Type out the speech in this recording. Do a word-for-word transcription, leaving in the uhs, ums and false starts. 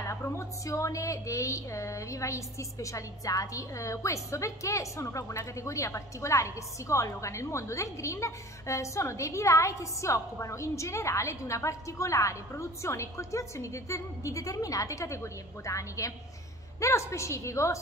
La promozione dei eh, vivaisti specializzati, eh, questo perché sono proprio una categoria particolare che si colloca nel mondo del green, eh, sono dei vivai che si occupano in generale di una particolare produzione e coltivazione di, deter- di determinate categorie botaniche. Nello specifico